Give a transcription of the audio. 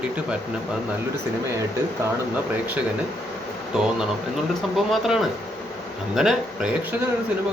പറ്റണം, അത് നല്ലൊരു സിനിമയായിട്ട് കാണുന്ന പ്രേക്ഷകന് തോന്നണം എന്നുള്ളൊരു സംഭവം മാത്രമാണ്. അങ്ങനെ പ്രേക്ഷകനൊരു സിനിമ.